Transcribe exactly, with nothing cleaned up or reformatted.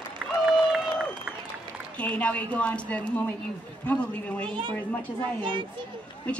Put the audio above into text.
Okay, now we go on to the moment you've probably been waiting for as much as I have, which